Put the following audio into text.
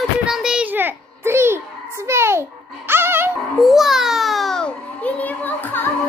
Groter dan deze. 3, 2, 1. Wow! Jullie hebben ook geabonneerd.